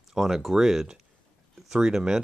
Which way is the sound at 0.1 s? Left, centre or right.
Centre.